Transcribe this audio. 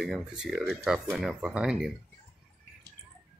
Him because the other cop went up behind him.